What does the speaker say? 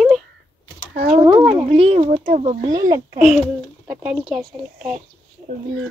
हाँ, वो तो बबली लगता है। पता नहीं कैसा लगता है बबली।